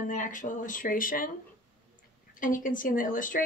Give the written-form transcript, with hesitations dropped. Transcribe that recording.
The actual illustration. And you can see in the illustration.